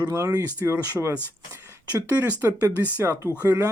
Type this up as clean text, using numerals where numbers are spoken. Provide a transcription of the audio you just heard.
Журналіст Ігор Швець. 450 ухилянтів.